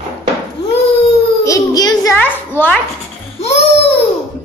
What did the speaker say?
Moo. It gives us what? Moo.